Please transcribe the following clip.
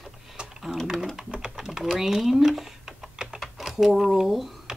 Brain, coral.